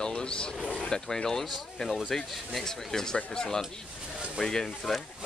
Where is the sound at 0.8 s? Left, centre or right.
Centre.